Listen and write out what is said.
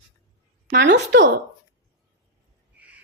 মানুষ তো।